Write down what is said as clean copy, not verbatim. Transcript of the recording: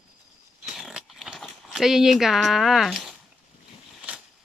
ใจเย็นๆ ก่า